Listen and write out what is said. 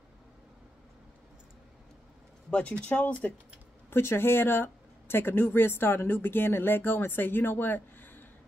But you chose to put your head up, take a new risk, start a new beginning, let go and say, you know what?